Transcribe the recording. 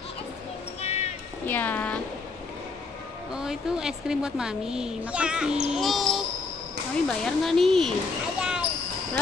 Es krimnya. Ya. Oh, itu es krim buat Mami. Makasih. Ya, nih. Mami bayar nggak nih? Bayar.